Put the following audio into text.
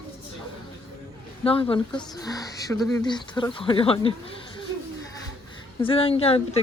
Ne hayvanı kız? Şurada bir tarak var yani. Zeren gel bir.